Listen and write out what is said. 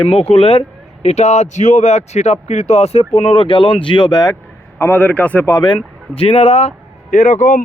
মুকুলের। এটা geo bag ছিটাপকৃত আছে, 15 gallon geo bag আমাদের কাছে পাবেন। যিনারা এরকম।